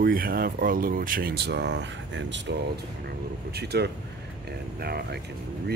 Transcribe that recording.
We have our little chainsaw installed on our little Pochita, and now I can